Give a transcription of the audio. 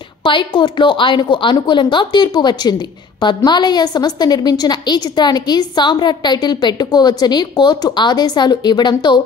పై కోర్టులో ఆయనకు అనుకూలంగా తీర్పు వచ్చింది. పద్మాలయ సంస్థ నిర్మించిన ఈ చిత్రానికి సామ్రాట్ టైటిల్ పెట్టుకోవచ్చని కోర్టు ఆదేశాలు ఇవ్వడంతో